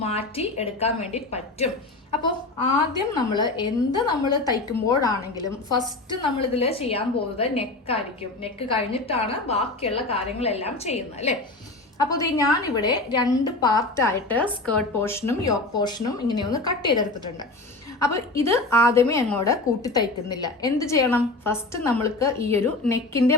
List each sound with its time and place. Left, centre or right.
0.0 s a woman's voice: centre